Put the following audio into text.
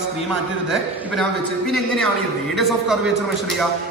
Screen മാറ്റരുത്, ഇപ്പൊ ഞാൻ വെച്ച്. പിന്നെ എങ്ങനെയാണ് ഈ radius of curvature measure ചെയ്യുക?